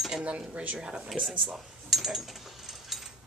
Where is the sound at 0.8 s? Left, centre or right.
Centre.